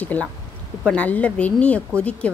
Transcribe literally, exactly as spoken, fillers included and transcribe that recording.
வச்சுக்கலாம். இப்போ நல்ல வெந்நியை கொதிக்க.